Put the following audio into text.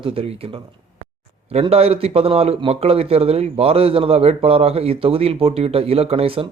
தெரிவிக்கின்றனர். 2014 மக்களவைத் தேர்தலில் பாரதிய ஜனதா வேட்பாளராக இத்தொகுதியில் போட்டியிட்ட இல. கணேசன்.